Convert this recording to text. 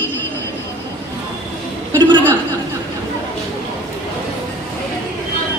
ഒരു മൃഗം.